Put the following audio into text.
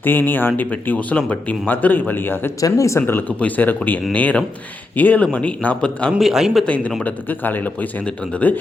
தேனி, ஆண்டிப்பட்டி, உசிலம்பட்டி, மதுரை வழியாக சென்னை சென்ட்ரலுக்கு போய் சேரக்கூடிய நேரம் 7 மணி 55 நிமிடத்துக்கு காலையில் போய் சேர்ந்துட்டு இருந்தது.